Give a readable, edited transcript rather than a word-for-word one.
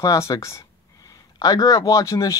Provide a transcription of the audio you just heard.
Classics. I grew up watching this